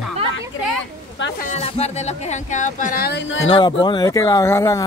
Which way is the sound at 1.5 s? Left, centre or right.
Left.